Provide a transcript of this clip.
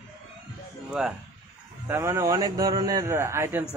বাহ, তার মানে অনেক ধরনের আইটেমস।